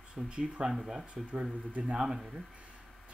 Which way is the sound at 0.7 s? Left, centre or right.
Centre.